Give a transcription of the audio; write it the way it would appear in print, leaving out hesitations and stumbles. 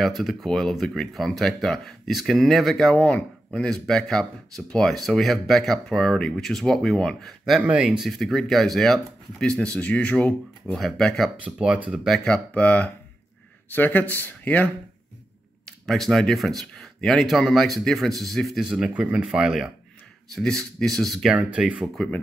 To the coil of the grid contactor. This can never go on when there's backup supply. So we have backup priority, which is what we want. That means if the grid goes out, business as usual, we'll have backup supply to the backup circuits here. Makes no difference. The only time it makes a difference is if there's an equipment failure. So this is guaranteed for equipment.